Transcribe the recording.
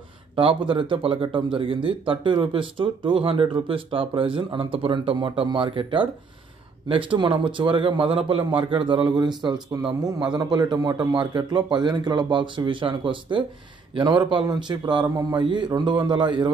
Top ధర అయితే పలకటం జరిగింది. 30 rupees to 200 rupees top price in Anantapuram tomato market yard. Next మనము చివరిగా మదనపల్లి మార్కెట్ ధరల గురించి తెలుసుకుందాము. మదనపల్లి టమోటా మార్కెట్లో 15 కిలోల బాక్స్ విషయానికి వస్తే 80 రూపాయల నుంచి ప్రారంభమయ్యి 220.